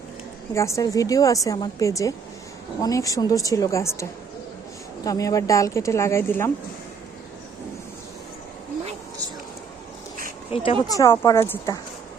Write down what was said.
গাছটার ভিডিও আছে আমার পেজে, অনেক সুন্দর ছিল গাছটা। তো আমি আবার ডাল কেটে লাগাই দিলাম। এটা হচ্ছে অপরাজিতা।